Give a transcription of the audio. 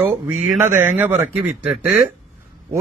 വീണ തേങ്ങ പിറക്കി വിറ്റിട്ട്.